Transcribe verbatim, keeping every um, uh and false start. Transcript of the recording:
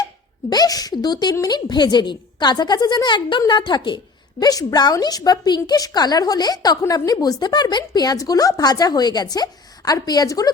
বেশ দু তিন মিনিট ভেজে নিন, কাঁচা কাঁচা যেন একদম না থাকে। বেশ ব্রাউনিশ বা পিঙ্কিশ কালার হলে তখন আপনি বুঝতে পারবেন পেঁয়াজগুলো ভাজা হয়ে গেছে। আর পেঁয়াজগুলো।